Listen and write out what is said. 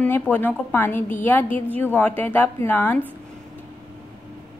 तुमने पौधों को पानी दिया? Did you water the plants?